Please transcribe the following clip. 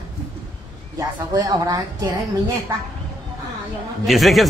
Ya se fue, ahora quiere mi nieta. Ah, yo no Dice que.